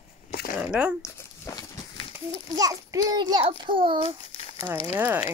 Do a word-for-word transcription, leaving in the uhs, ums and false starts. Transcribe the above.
Hold on. That's blue little paw. I know.